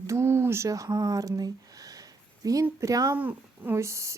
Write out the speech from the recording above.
Дуже гарний. Він прям ось.